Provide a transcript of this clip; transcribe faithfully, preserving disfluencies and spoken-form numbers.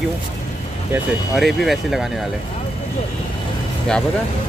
क्यों, कैसे? और ये भी वैसे लगाने वाले हैं, क्या पता।